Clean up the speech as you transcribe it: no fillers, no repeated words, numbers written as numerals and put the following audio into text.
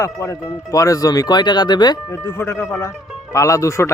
পরের জমি। কয় টাকা দেবে? 200 টাকা পালা। পালা 200।